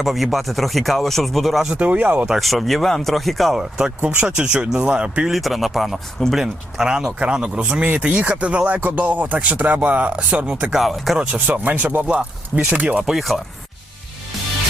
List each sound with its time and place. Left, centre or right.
0.0 s speech: centre
1.7 s speech: right
2.4 s speech: centre
3.6 s speech: centre
5.3 s speech: centre
10.8 s speech: centre
11.3 s speech: right
12.0 s speech: right
13.1 s speech: centre